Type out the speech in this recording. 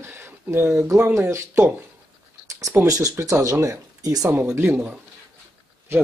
Главное, что с помощью шприца Жане и самого длинного.